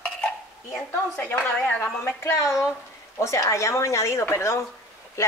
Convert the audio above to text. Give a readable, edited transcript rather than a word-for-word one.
Y entonces ya una vez hagamos mezclado, o sea, hayamos añadido, perdón, la